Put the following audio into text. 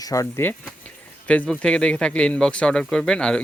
দিয়ে। ফেসবুক থেকে দেখে থাকলে ইনবক্সে অর্ডার করবেন। আর